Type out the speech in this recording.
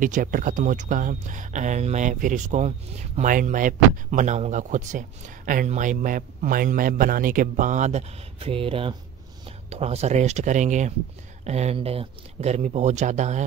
Chapter ख़त्म हो चुका है एंड मैं फिर इसको माइंड मैप बनाऊंगा खुद से। And mind map बनाने के बाद फिर थोड़ा सा रेस्ट करेंगे। एंड गर्मी बहुत ज़्यादा है।